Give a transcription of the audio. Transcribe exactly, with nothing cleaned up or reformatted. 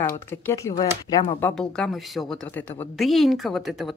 Вот кокетливая, прямо bubblegum и все. Вот, вот это вот дынька, вот это вот.